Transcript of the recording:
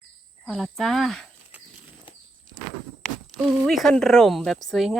พอละจ้า อุ้ย คันร่มแบบสวยง